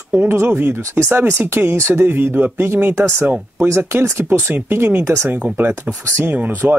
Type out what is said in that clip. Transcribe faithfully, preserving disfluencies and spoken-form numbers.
um dos ouvidos. E sabe-se que isso é devido à pigmentação, pois aqueles que possuem pigmentação incompleta no focinho ou nos olhos